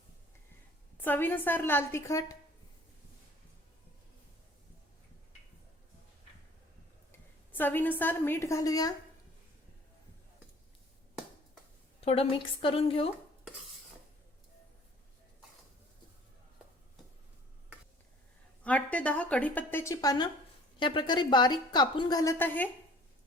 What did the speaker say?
चवीनुसार लाल तिखट, चवीनुसार मीठ घालूया. थोडं मिक्स करून घेऊ. 8 ते 10 कढीपत्त्याची पानं या प्रकारे बारीक कापून घालत आहे.